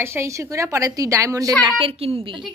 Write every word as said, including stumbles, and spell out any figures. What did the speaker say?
পয়সা ইসে করে পরে তুই ডায়মন্ডের নাকের কিনবি।